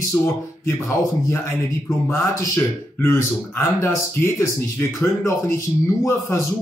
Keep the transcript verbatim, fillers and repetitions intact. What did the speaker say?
So, wir brauchen hier eine diplomatische Lösung. Anders geht es nicht. Wir können doch nicht nur versuchen,